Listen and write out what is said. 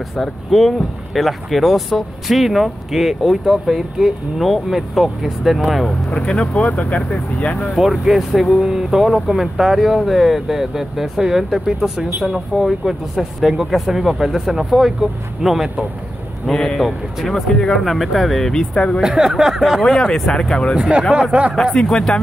Empezar con el asqueroso chino, que hoy te voy a pedir que no me toques de nuevo. ¿Por qué no puedo tocarte si ya no? Porque según todos los comentarios de ese video en Tepito, soy un xenofóbico, entonces tengo que hacer mi papel de xenofóbico. No me toques. No me toques. Tenemos que llegar a una meta de vistas, güey. Te voy a besar, cabrón. Si llegamos a 50,000.